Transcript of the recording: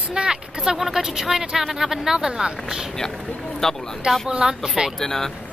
Snack, because I want to go to Chinatown and have another lunch. Yeah, double lunch. Double lunch. Before dinner.